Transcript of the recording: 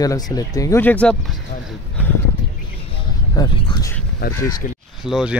अलग से लेते हैं। क्यों शेख साहब? हाँ जी, हर चीज़ के लिए। लो जी।